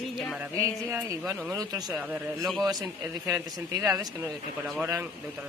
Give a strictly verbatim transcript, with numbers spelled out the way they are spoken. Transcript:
De maravilla, e bueno, en outros, a ver, logo as en, diferentes entidades que, no, que colaboran de outras.